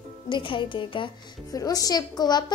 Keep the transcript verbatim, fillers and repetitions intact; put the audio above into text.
दिखाई देगा। फिर उस शेप को वापस।